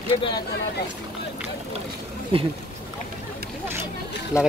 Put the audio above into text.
Laki.